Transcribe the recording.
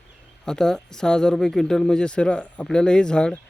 आता 6,000 रुपये क्विंटल म्हणजे सर आपल्याला हे झाड.